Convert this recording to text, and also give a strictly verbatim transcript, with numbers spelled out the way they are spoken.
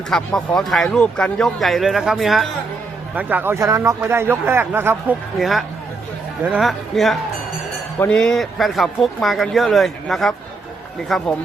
ขับมาขอถ่ายรูปกันยกใหญ่เลยนะครับนี่ฮะ หลังจากเอาชนะน็อกไปได้ยกแรกนะครับฟุกนี่ฮะ เดี๋ยวนะฮะนี่ฮะ วันนี้แฟนคลับฟุกมากันเยอะเลยนะครับ นี่ครับผม